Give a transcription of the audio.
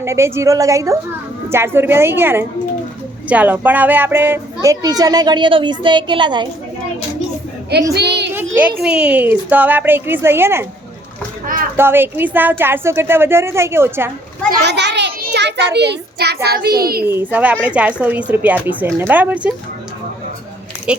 અને બે જીરો લગાવી દો, 400 રૂપિયા થઈ ગયા ને? ચાલો, પણ હવે આપણે એક ટીચરને ગણીએ તો 20 તો એક કેટલા થાય? 21. તો હવે આપણે 21 લઈએ ને, તો હવે 21ના 400 કરતાં વધારે થાય કે ઓછા? વધારે, 420, 420. 420. હવે આપણે 420 રૂપિયા આપીશું એમને, બરાબર છે?